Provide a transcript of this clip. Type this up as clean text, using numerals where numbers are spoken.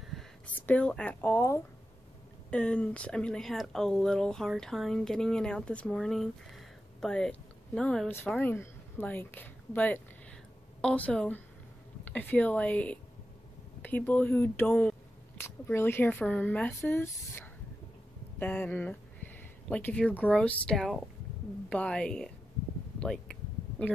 spill at all. And I mean, I had a little hard time getting it out this morning, but no, it was fine. Like, but also, I feel like people who don't really care for messes, then, like, if you're grossed out by, like, your